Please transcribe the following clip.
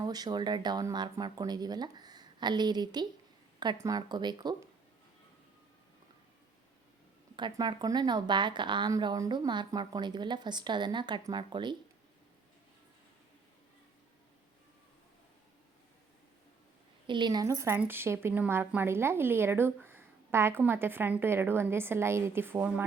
ನಾವು shoulder down mark ಮಾಡ್ಕೊಂಡಿದ್ದೀವಲ್ಲ, ಅಲ್ಲಿ ಈ ರೀತಿ ಕಟ್ ಮಾಡ್ಕೋಬೇಕು. ಕಟ್ ಮಾಡಿಕೊಂಡು ನಾವು back arm round mark ಮಾಡ್ಕೊಂಡಿದ್ದೀವಲ್ಲ, first ಅದನ್ನು ಕಟ್ ಮಾಡ್ಕೊಳ್ಳಿ. ಇಲ್ಲಿ ನಾನು ಫ್ರಂಟ್ ಶೇಪ್ ಇನ್ನೂ ಮಾರ್ಕ್ ಮಾಡಿಲ್ಲ. ಇಲ್ಲಿ ಎರಡು ಬ್ಯಾಕು ಮತ್ತು ಫ್ರಂಟು ಎರಡು ಒಂದೇ ಸಲ ಈ ರೀತಿ ಫೋಲ್ಡ್ ಮಾಡಿ.